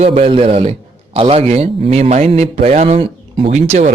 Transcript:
బయలుదేరాలి. అలాగే మీ మైండ్ని ప్రయాణం ముగించే వరకు.